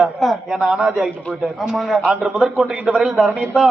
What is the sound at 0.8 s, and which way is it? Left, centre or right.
Speech, centre.